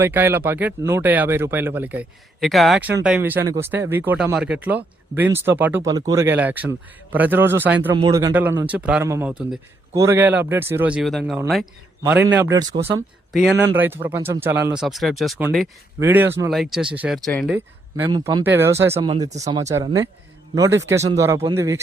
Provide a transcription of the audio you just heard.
కాయల పాకెట్ 150 రూపాయలు పలికాయి. ఇక యాక్షన్ టైం విషయానికి వస్తే వీకోటా మార్కెట్లో బీన్స్తో పాటు పలు కూరగాయల యాక్షన్ ప్రతిరోజు సాయంత్రం 3 గంటల నుంచి ప్రారంభమవుతుంది. కూరగాయల అప్డేట్స్ ఈరోజు ఈ విధంగా ఉన్నాయి. మరిన్ని అప్డేట్స్ కోసం పిఎన్ఎన్ రైతు ప్రపంచం ఛానల్ను సబ్స్క్రైబ్ చేసుకోండి. వీడియోస్ను లైక్ చేసి షేర్ చేయండి. మేము పంపే వ్యవసాయ సంబంధిత సమాచారాన్ని నోటిఫికేషన్ ద్వారా పొంది.